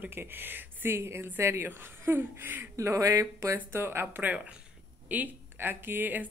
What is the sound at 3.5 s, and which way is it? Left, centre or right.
A woman's voice, right.